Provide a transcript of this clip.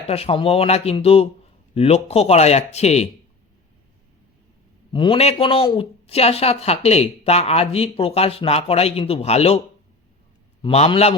একটা সম্ভাবনা কিন্তু লক্ষ্য করা যাচ্ছে। মনে কোনো উচ্চাশা থাকলে তা আজই প্রকাশ না করাই কিন্তু ভালো। মামলা।